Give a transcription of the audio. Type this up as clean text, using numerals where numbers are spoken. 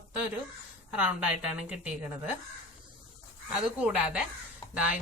ഒരു റൗണ്ടായിട്ടാണ് കിട്ടിയിരിക്കുന്നത്. അത് കൂടാതെ.